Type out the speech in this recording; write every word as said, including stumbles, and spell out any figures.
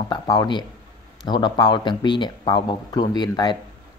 តាក់ប៉ោលនេះ រហូតដល់ប៉ោលទាំងពីរនេះ ប៉ោលរបស់ខ្លួនវាអណ្ដែត។